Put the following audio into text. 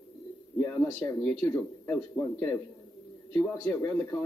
Yeah, I'm not serving you. You're too drunk. Out. Go on, get out. She walks out round the corner.